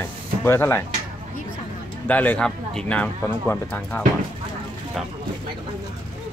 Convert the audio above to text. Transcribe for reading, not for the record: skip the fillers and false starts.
เบอร์เท่าไหร่ 23 ได้เลยครับ อีกนานพอสมควรไปทานข้าวก่อนครับ